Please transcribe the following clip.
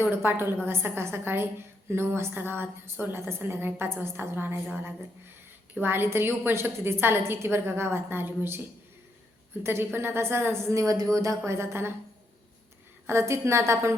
तेवढं पाठवलं बघा सकाळ सकाळी 9 वाजता गावात नेऊन सोडलं. आता संध्याकाळी 5 वाजता अजून आणायला जावं लागेल किंवा आली तर येऊ पण शकते ती, चालत येते बरं का गावात आली म्हणजे. पण तरी पण आता सहजासहजी निवद बिवद दाखवायचा आता ना. आता तिथनं आता आपण.